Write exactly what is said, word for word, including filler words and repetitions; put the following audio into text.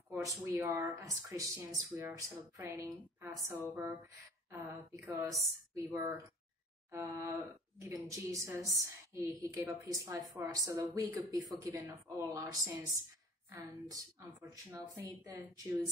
Course, we are, as Christians, we are celebrating Passover uh, because we were uh, given Jesus. He, he gave up his life for us so that we could be forgiven of all our sins. And unfortunately, the Jews